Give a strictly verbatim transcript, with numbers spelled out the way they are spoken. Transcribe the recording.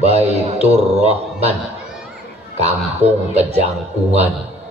Baitur Rahman, Kampung Kejangkungan.